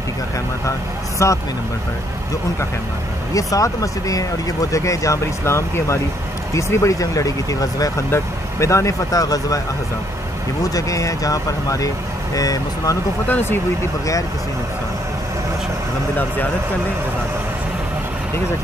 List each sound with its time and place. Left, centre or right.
1.2 s speech: left
3.3 s speech: left
6.7 s speech: left
8.1 s speech: left
10.6 s speech: left
12.4 s speech: left
13.3 s speech: left